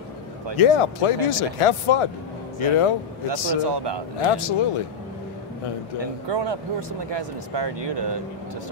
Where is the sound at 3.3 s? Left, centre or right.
Right.